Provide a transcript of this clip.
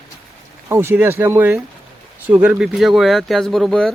औषधी असल्यामुळे शुगर, बीपीच्या गोळ्या, त्याचबरोबर.